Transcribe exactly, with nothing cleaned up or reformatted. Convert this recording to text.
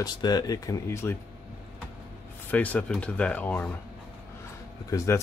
Such that it can easily face up into that arm, because that's